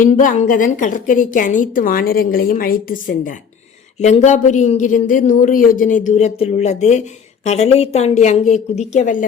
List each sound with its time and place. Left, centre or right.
0.0 s a woman's voice: left